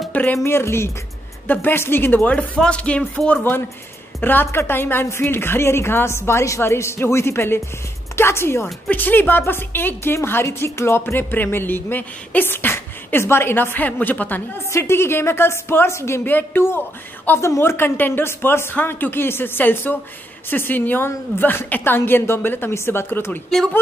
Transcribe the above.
Premier League, the best league in the world, first game 4-1, रात का time, Anfield, Hari Hari घास, बारिश वारिश जो हुई थी पहले, क्या चाहिए और। पिछली बार बस एक गेम हारी थी क्लॉप ने प्रीमियर लीग में, इस बार इनफ है, मुझे पता नहीं। सिटी की गेम है कल, स्पर्स की गेम भी है, two of the more contender Spurs, हाँ क्योंकि सेल्सो, सिसिनियन, एतांगी एंड दोम्बेले, तमीज से बात करो थोड़ी। लिवरपूल।